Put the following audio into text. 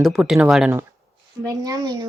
పుట్టినవాడను. బెన్యామీను.